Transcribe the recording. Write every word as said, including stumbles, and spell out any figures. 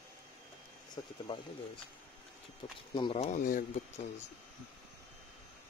Кстати, ти бачиш, дивись. Типу тут набрало, не як будто.